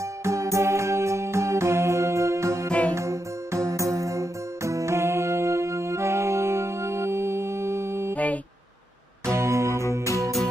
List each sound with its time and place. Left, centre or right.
0.2 s music: right
8.1 s a sound: left
9.2 s music: right
9.8 s music: left